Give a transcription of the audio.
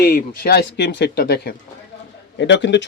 সে ice cream সেটটা দেখেন, এটাও কিন্তু।